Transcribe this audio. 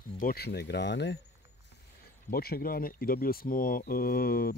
Bočne grane i dobili smo.